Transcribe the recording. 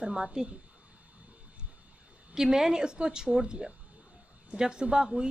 फरमाते हैं कि मैंने उसको छोड़ दिया। जब सुबह हुई।